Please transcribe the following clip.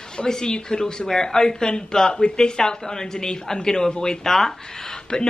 Obviously you could also wear it open, but with this outfit on underneath, I'm gonna avoid that. But no,